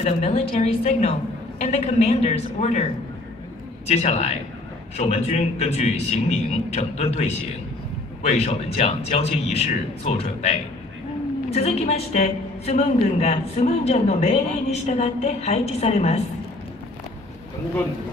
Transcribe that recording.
The military signal and the commander's order. 接下来，守门军根据行名整顿队形，为守门将交接仪式做准备。続きまして、スムン軍がスムンジャンの命令に従って配置されます。 전군.